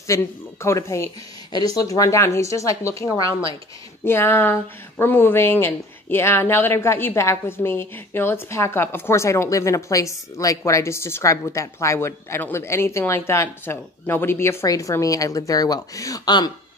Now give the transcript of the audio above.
Thin coat of paint. It just looked run down. He's just like looking around like, yeah, we're moving. And yeah, now that I've got you back with me, you know, let's pack up. Of course, I don't live in a place like what I just described with that plywood. I don't live anything like that. So nobody be afraid for me. I live very well.